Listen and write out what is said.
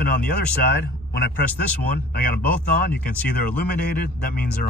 And on the other side, when I press this one, I got them both on. You can see they're illuminated. That means they're